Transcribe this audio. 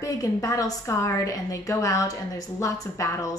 Big and battle scarred, and they go out and there's lots of battles.